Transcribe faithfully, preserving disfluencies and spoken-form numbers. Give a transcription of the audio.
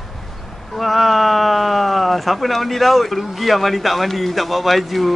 Wah, siapa nak mandi laut? Rugi lah mandi tak mandi, tak bawa baju.